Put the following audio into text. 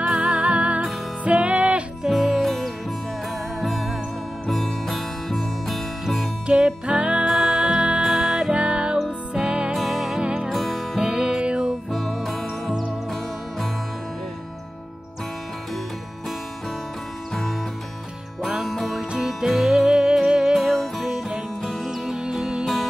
Certeza que para o céu eu vou. O amor de Deus brilha em mim.